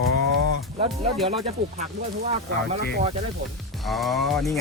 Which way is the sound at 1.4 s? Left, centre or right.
Centre.